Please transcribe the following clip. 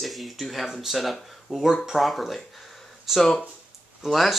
If you do have them set up, will work properly. So the last